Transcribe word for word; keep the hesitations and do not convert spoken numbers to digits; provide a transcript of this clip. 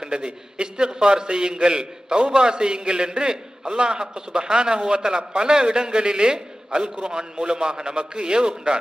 இஸ்திக்ஃபார் செய்யுங்கள், தௌபா செய்யுங்கள் என்று அல்லாஹ் சுப்ஹானஹு வ தஆலா பல இடங்களிலே அல் குர்ஆன் மூலமாக நமக்கு ஏவுகின்றான்.